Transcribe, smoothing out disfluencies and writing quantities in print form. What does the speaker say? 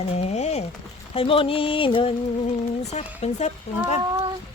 네. 할머니는 사뿐사뿐 가.